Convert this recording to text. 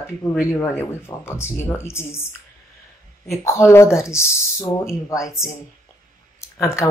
People really run away from, but you know, it is a color that is so inviting and can